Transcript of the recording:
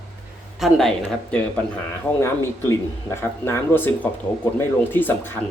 ท่านใดนะครับเจอปัญหาห้องน้ำมีกลิ่นนะครับ น้ำรั่วซึมขอบโถกดไม่ลงที่สำคัญ